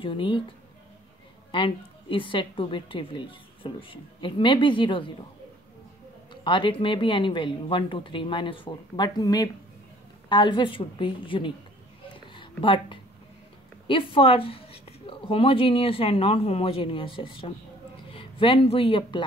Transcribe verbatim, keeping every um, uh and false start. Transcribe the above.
Unique and is said to be trivial solution. It may be zero zero or it may be any value one two three minus four, but may always should be unique. But if for homogeneous and non-homogeneous system, when we apply